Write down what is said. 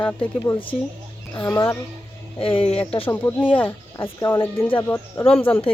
থেকে বলছি, আমার এই একটা সম্পদ নিয়ে আজকে অনেক দিন যাবৎ রমজান থেকে।